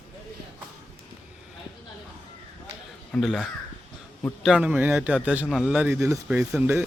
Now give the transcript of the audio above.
കണ്ടില്ലേ, മുറ്റാണ് മെയിനായിട്ട്. അത്യാവശ്യം നല്ല രീതിയിൽ സ്പേസ് ഉണ്ട്.